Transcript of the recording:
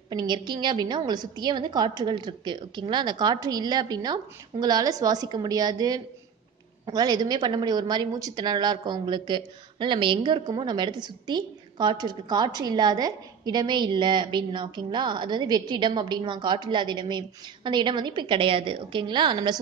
இப்போ நீங்கள் இருக்கீங்க அப்படின்னா உங்களை சுற்றியே வந்து காற்றுகள் இருக்குது, ஓகேங்களா? அந்த காற்று இல்லை அப்படின்னா உங்களால் சுவாசிக்க முடியாது, உங்களால் எதுவுமே பண்ண முடியாது, ஒரு மாதிரி மூச்சு திணறலாக இருக்கும் உங்களுக்கு. அதனால் நம்ம எங்கே இருக்கோமோ நம்ம இடத்த சுற்றி காற்று இருக்குது, காற்று இல்லாத இடமே இல்லை அப்படின்னா, ஓகேங்களா? அது வந்து வெற்றிடம் அப்படின்வாங்க, காற்று இல்லாத இடமே. அந்த இடம் வந்து இப்போ கிடையாது, ஓகேங்களா? நம்மளை.